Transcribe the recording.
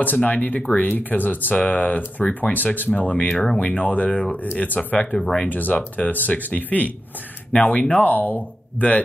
It's a 90 degree because it's a 3.6 millimeter, and we know that its effective range is up to 60 feet. Now we know that